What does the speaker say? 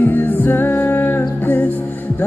Deserve this.